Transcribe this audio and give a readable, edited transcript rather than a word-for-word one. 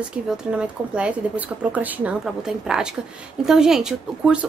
Que vê o treinamento completo e depois fica procrastinando pra botar em prática. Então, gente, o curso